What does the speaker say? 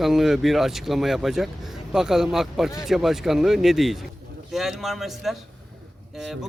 Başkanlığı bir açıklama yapacak. Bakalım AK Parti İlçe Başkanlığı ne diyecek? Değerli Marmarisler,